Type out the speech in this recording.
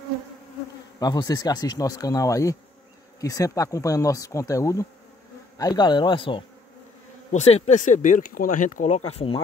Para vocês que assistem nosso canal aí, que sempre tá acompanhando nosso conteúdo. Aí, galera, olha só. Vocês perceberam que quando a gente coloca a fumaça,